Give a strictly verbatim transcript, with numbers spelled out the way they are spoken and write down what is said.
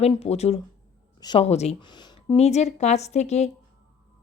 প্রচুর সহজেই। নিজের কাছ থেকে।